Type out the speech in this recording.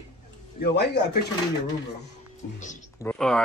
Yo, why you got a picture of me in your room, bro? All right.